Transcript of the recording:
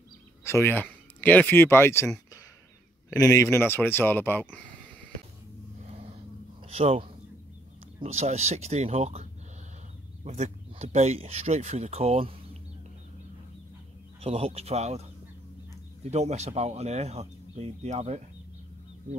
So yeah, get a few bites, and in an evening, that's what it's all about. So, looks like a 16 hook with the bait straight through the corn. So the hook's proud. They don't mess about on here, they have it.